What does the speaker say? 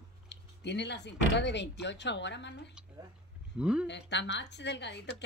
Tiene la cintura de 28 ahora, Manuel. ¿Mm? Está más delgadito que